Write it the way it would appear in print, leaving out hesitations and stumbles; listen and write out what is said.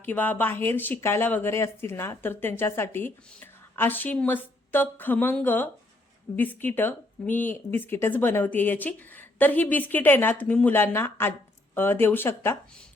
किंवा बाहेर शिकायला वगैरे असतील ना, तर त्यांच्यासाठी अशी मस्त खमंग बिस्किटं, मी बिस्किटच बनवते याची. तर ही बिस्किट आहे ना, तुम्ही मुलांना देऊ शकता.